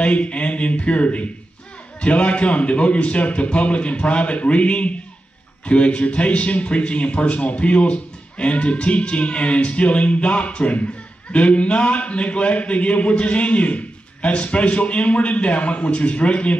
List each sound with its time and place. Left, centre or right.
0.0 s a man's voice: left